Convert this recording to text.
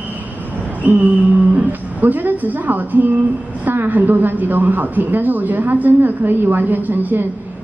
我觉得只是好听，当然很多专辑都很好听，但是我觉得它真的可以完全呈现。